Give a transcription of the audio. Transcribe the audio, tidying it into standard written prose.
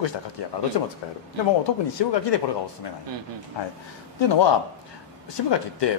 くした柿やからどっちも使える。でも特に渋柿でこれがおすすめなんよ。はい。っていうのは渋柿って。